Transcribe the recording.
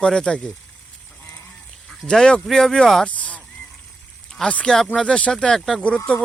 করে থাকি। যাই হোক প্রিয় ভিউয়ার্স, আজকে আপনাদের সাথে একটা গুরুত্বপূর্ণ।